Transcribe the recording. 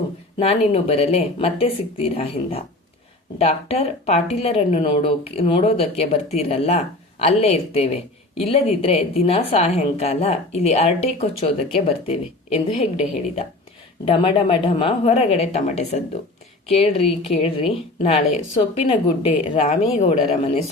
ನಾನಿನ್ನು ಬರಲೇ, ಮತ್ತೆ ಸಿಗ್ತೀರಾ ಎಂದ. ಡಾಕ್ಟರ್ ಪಾಟೀಲರನ್ನು ನೋಡೋದಕ್ಕೆ ಬರ್ತೀರಲ್ಲ, ಅಲ್ಲೇ ಇರ್ತೇವೆ. ಇಲ್ಲದಿದ್ದರೆ ದಿನಾ ಸಾಯಂಕಾಲ ಇಲ್ಲಿ ಅರಟೆ ಕೊಚ್ಚೋದಕ್ಕೆ ಬರ್ತೇವೆ ಎಂದು ಹೆಗ್ಡೆ ಹೇಳಿದ. ಡಮ ಡಮ ಡಮ ಹೊರಗಡೆ ತಮಟೆ ಸದ್ದು. ಕೇಳ್ರಿ ಕೇಳ್ರಿ, ನಾಳೆ ಸೊಪ್ಪಿನ ಗುಡ್ಡೆ ರಾಮೇಗೌಡರ ಮನೆ.